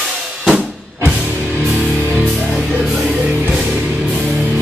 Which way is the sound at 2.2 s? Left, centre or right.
Centre.